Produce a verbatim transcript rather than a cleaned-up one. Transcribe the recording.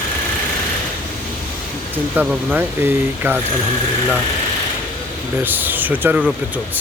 চিন্তা ভাবনায় এই কাজ আলহামদুলিল্লাহ বেশ সুচারুরূপে চলছে।